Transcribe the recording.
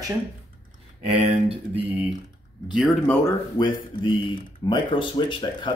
And the geared motor with the microswitch that